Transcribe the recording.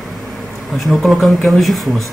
Continuo colocando candles de força.